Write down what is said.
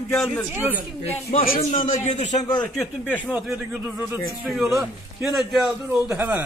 Gəlmir. Maşınla da gedirsən qardaş, getdin 5 manat verdin, yuduzdurdun, çıxdın yola, yenə gəldin, oldu həmən.